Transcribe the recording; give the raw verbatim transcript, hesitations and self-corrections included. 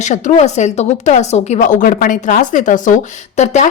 शत्रू असेल, तो गुप्त असो किंवा उघडपणे त्रास देत असो, तर त्या.